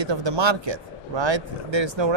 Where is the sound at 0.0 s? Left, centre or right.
Right.